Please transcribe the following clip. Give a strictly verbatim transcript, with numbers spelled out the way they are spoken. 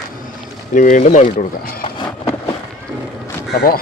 ഇനി വീണ്ടും മണ്ണിട്ട് കൊടുക്കുക. അപ്പോൾ.